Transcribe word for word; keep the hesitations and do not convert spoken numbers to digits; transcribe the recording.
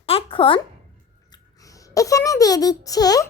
এখন এখানে দিয়ে দিচ্ছে।